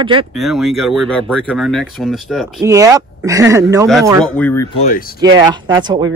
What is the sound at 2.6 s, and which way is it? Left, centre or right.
Speech, centre.